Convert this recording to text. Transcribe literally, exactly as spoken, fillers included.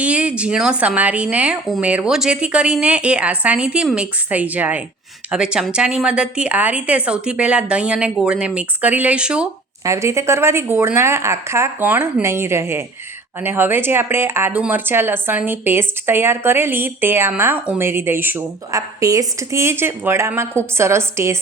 ઝીણો સમારીને ઉમેરવો, જેથી કરીને એ આસાનીથી મિક્સ થઈ જાય. હવે ચમચાની મદદથી આ રીતે સૌથી પહેલાં દહીં અને ગોળને મિક્સ કરી લઈશું. આવી રીતે કરવાથી ગોળના આખા કણ નહીં રહે. અને હવે જે આપણે આદુ, મરચાં, લસણની પેસ્ટ તૈયાર કરેલી તે આમાં ઉમેરી દઈશું. તો આ પેસ્ટથી જ વડામાં ખૂબ સરસ ટેસ્ટ.